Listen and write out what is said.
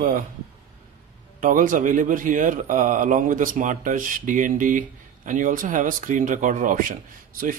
Toggles available here along with the SmartTouch, DND, and you also have a screen recorder option. So if